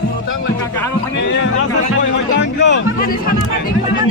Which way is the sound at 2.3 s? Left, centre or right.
Left.